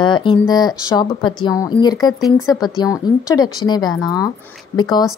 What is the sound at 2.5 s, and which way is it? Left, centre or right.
A woman's voice, centre.